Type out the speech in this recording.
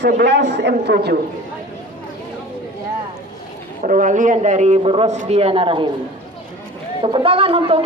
11 M7. Perwalian dari Ibu Rosdiana Rahim. Tepuk tangan untuk